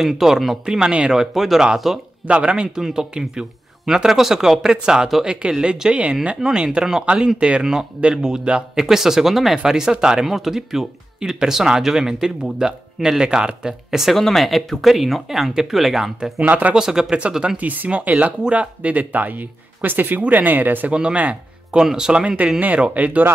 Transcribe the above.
Intorno prima nero e poi dorato dà veramente un tocco in più. Un'altra cosa che ho apprezzato è che le JN non entrano all'interno del Buddha e questo secondo me fa risaltare molto di più il personaggio, ovviamente il Buddha, nelle carte, e secondo me è più carino e anche più elegante. Un'altra cosa che ho apprezzato tantissimo è la cura dei dettagli. Queste figure nere, secondo me, con solamente il nero e il dorato